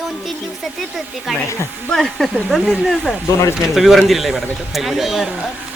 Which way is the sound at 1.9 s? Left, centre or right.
Centre.